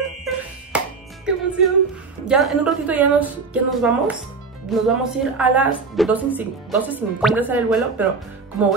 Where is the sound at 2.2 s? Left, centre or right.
Centre.